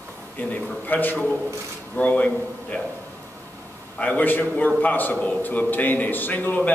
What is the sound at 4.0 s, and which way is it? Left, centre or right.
A man's voice, left.